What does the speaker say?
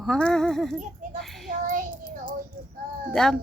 Dam.